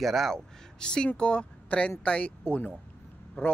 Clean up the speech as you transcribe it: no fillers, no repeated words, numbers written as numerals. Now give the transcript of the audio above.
Tuguegarao, 531.